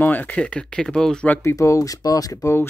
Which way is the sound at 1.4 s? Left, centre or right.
Left.